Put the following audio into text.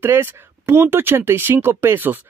3.85 pesos.